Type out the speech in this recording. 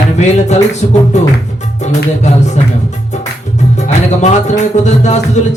ఆయన మేలు తలుచుకుంటూ ఈ ఉదయకాల సమయం ఆయనకు మాత్రమే కృతజ్ఞతాస్తుతులు.